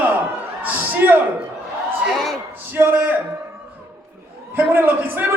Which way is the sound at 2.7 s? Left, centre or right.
Right.